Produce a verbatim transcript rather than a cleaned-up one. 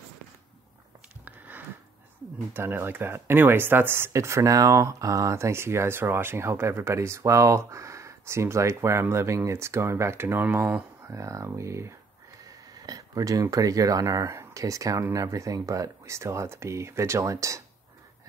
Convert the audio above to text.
Done it like that. Anyways, that's it for now. Uh, thanks you guys for watching. Hope everybody's well. Seems like where I'm living, it's going back to normal. Uh, we, we're doing pretty good on our case count and everything, but we still have to be vigilant.